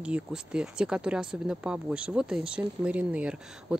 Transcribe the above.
Кусты, те, которые особенно побольше. Вот Ancient Mariner. Вот.